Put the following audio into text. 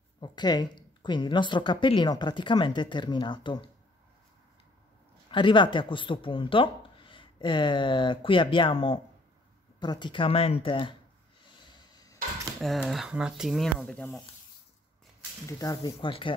Ok? Quindi il nostro cappellino praticamente è terminato. Arrivati a questo punto, qui abbiamo praticamente, un attimino, vediamo di darvi qualche